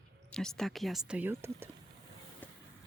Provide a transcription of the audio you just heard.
Ось так я стою тут.